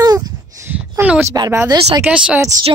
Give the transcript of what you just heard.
I don't know what's bad about this. I guess that's